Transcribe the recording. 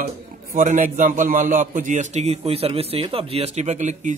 For an example मान लो आपको GST की कोई सर्विस चाहिए तो आप जीएसटी पे क्लिक कीजिए।